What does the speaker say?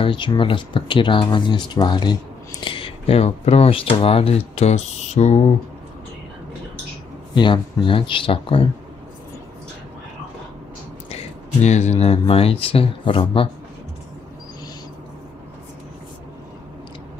Nastavit ćemo raspakiravanje stvari. Evo, prvo što vadi to su jedan punjač, tako je. Njezine majice, roba.